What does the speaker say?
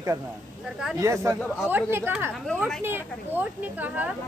करना है। सरकार ने ये मतलब कोर्ट ने कहा।